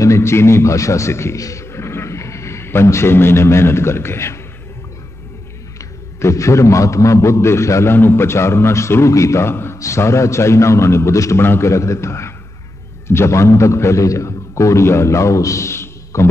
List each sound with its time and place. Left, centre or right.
0.0 s a man's voice: left
5.8 s a man's voice: left